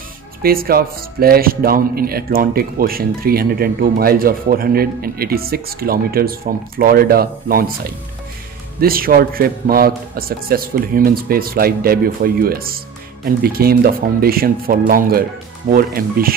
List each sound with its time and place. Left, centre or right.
0.4 s a man's voice: right
8.8 s a man's voice: right